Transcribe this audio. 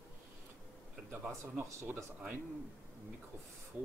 Da war es doch noch so, dass ein Mikrofon.